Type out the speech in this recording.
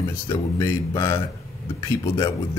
That were made by the people that were